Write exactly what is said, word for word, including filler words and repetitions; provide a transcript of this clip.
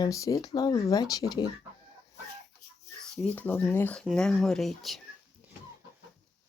Світла ввечері світло в них не горить.